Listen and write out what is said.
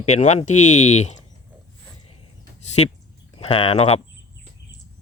เป็นวันที่15เนาะครับ